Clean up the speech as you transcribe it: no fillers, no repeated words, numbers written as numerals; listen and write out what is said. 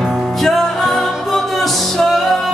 Κι από το